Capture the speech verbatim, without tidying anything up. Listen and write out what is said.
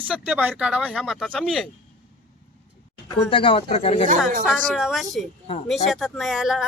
सत्य बाहेर काढावा ह्या मताचा मी आहे. कोणत्या गावात प्रकार घडला? सारोळा वाशी. मी शेतात नाही आला.